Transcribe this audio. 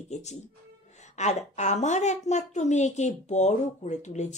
থেকেছি আর আমার একমাত্র মেয়েকে বড় করে তুলেছি।